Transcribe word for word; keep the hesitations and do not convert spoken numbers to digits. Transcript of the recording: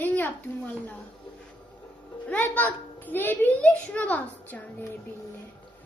Ben yaptım valla. Ömer bak, L birle şuna basacağım, L birle.